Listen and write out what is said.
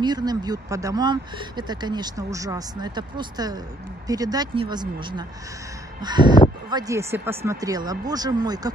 Мирным, бьют по домам. Это, конечно, ужасно. Это просто передать невозможно. В Одессе посмотрела. Боже мой, как.